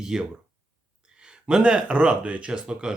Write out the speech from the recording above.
євро. Мене радує, чесно кажучи,